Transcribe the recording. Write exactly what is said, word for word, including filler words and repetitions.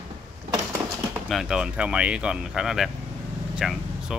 Màng còn theo máy còn khá là đẹp, trắng, xốp.